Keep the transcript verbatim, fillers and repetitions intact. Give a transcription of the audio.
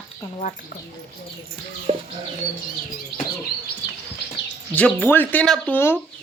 वाटकन वाटकन. जे बोलते ना तू.